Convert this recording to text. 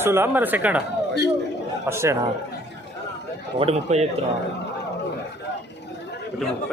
మరి సెకండా? ఫస్టేనా? 1.30 చెప్తున్నా. 1.30.